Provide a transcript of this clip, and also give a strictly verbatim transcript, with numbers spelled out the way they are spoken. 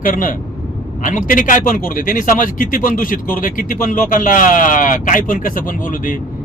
करणं आणि मग त्यांनी काय पण करू दे, त्यांनी समाज किती पण दूषित करू दे, किती पण लोकांना काय पण कसं पण बोलू दे.